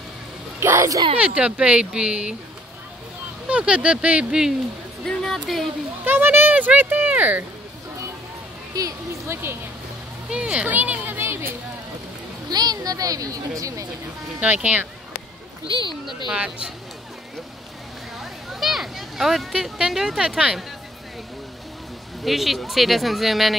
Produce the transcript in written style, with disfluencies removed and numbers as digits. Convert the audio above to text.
Gazelle. Look at the baby. Look at the baby. They're not baby. That one is right there. He's licking it. Yeah. He's cleaning the baby. Clean the baby. You can zoom in. No, I can't. Clean the baby. Watch. You can. Oh, it didn't do it that time. Usually, see, it doesn't zoom in.